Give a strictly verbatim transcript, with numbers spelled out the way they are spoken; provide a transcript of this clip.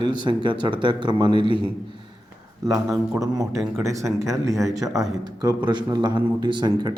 संख्या चढत्या क्रमाने लिही. लहानांकडून मोठ्यांकडे संख्या लिहायच्या आहेत. क प्रश्न, लहान मोठी संख्या.